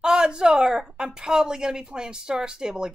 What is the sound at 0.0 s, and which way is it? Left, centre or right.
Speech, centre.